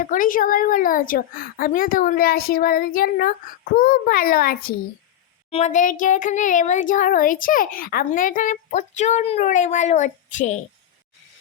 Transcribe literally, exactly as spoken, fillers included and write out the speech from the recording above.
করি সবাই ভালো আছো। আমিও তোমাদের আশীর্বাদের জন্য খুব ভালো আছি। আমাদের কি এখানে রেমাল ঝড় হয়েছে? আপনার এখানে প্রচণ্ড রেমাল হচ্ছে।